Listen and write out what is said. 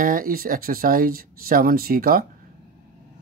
इस exercise 7C का।